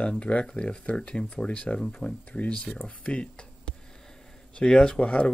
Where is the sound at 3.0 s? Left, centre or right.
Left.